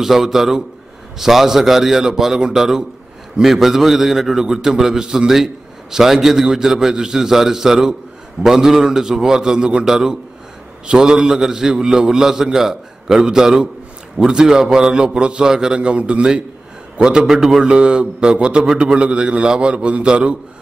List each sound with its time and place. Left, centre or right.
0.0 s a man's voice: centre
17.6 s a man's voice: centre